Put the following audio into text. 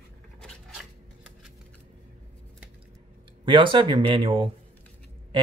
We also have your manual.